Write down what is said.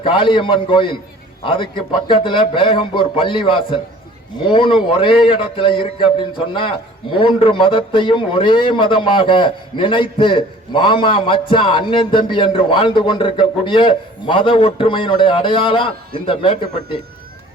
காளியம்மன் கோயில், அதுக்கு பக்கத்துல பேகம்பூர் பள்ளிவாசல், 3 ஒரே இடத்துல இருக்கு அப்படின்னு சொன்னா 3 மதத்தையும் ஒரே மதமாக நினைத்து மாமா மச்சான் அண்ணன் தம்பி என்று வாழ்ந்து கொண்டிருக்கக்கூடிய மத ஒற்றுமையினுடைய அடையாளம் இந்த மேட்டுப்பட்டி.